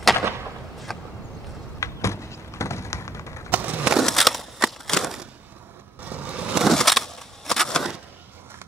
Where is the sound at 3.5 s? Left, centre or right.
Right.